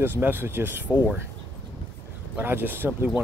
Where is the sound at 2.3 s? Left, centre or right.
Right.